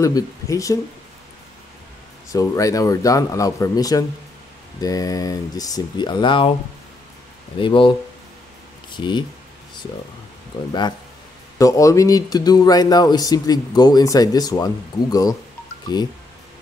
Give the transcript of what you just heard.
Little bit patient. So right now we're done. Allow permission. Then just simply allow, enable, key. So going back. So all we need to do right now is simply go inside this one, Google. Okay.